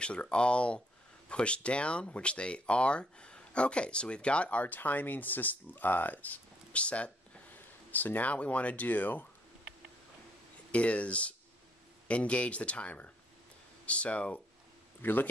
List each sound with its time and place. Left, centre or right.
0.0 s speech: left
7.5 s speech: left
10.7 s speech: left
15.0 s speech: left